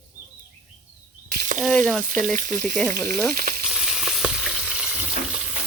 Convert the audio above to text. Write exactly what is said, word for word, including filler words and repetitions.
এই যে আমার ছেলে স্কুল থেকে বললো।